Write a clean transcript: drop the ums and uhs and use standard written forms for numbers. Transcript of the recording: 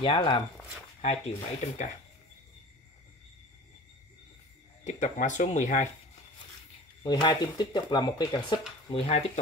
Giá là 2.700.000. Tiếp tục mã số 12. 12 tiếp tục là một cây cần xích. 12 tiếp tục.